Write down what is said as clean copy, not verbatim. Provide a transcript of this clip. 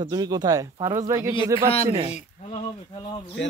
তুমি কোথায়? ফারোজ ভাইকে খুঁজে পাচ্ছি না। খেলা হবে, খেলা হবে।